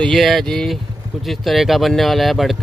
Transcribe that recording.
तो ये है जी कुछ इस तरह का बनने वाला है।